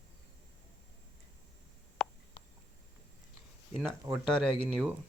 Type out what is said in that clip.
ಇನ್ನು ಒಟ್ಟಾರೆಯಾಗಿ ನೀವು.